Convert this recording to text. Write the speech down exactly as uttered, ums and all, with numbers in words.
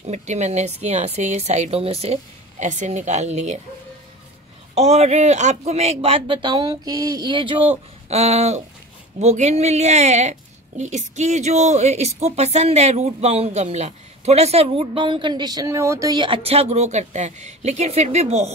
मिट्टी मैंने इसकी यहाँ से ये साइडों में से ऐसे निकाल ली है। और आपको मैं एक बात बताऊं कि ये जो बोगेनविलिया है, इसकी जो इसको पसंद है रूट बाउंड गमला, थोड़ा सा root bound condition में हो तो ये अच्छा ग्रो करता है, लेकिन फिर भी बहुत।